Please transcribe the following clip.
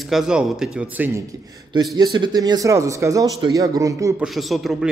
Сказал вот эти вот ценники. То есть, если бы ты мне сразу сказал, что я грунтую по 600 рублей.